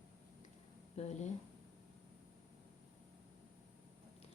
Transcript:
Böyle.